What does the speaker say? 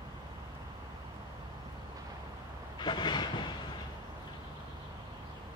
(no speech)